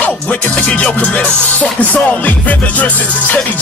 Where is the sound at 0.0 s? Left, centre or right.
Left.